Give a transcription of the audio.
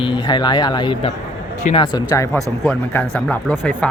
ไฮไลท์อะไรแบบที่น่าสนใจพอสมควรเหมือนกันสำหรับรถไฟฟ้า